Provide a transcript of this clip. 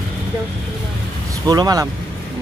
Jam 10 malam. 10 malam.